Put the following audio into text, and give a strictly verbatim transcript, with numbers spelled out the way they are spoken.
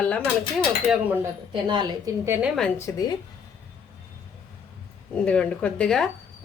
వల్ల మనకి ఉపయోగం ఉండదు. తినాలి, తింటేనే మంచిది. ఇదిగోండి కొద్దిగా.